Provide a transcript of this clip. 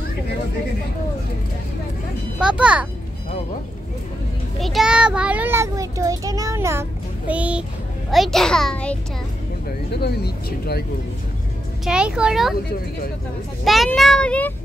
বাবা, এটা ভালো লাগবে তো, এটা নাও না। ওইটা, এটা। কোনটা? এটা তো আমি নিচ্ছি, ট্রাই করবো। ট্রাই করো। বলছো আমি ট্রাই করবো। প্যান না আমাকে।